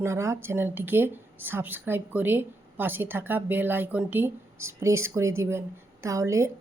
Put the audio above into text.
আপনারা চ্যানেলটিকে সাবস্ক্রাইব করে পাশে থাকা বেল আইকনটি প্রেস করে দিবেন, তাহলে।